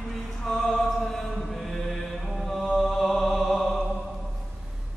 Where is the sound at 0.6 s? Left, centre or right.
Centre.